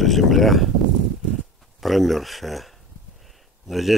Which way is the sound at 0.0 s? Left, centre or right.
Centre.